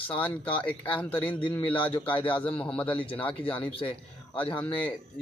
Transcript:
पाकिस्तान का एक अहम तरीन दिन मिला जो कायद आज़म मोहम्मद अली जिन्ना की जानिब से आज हमने।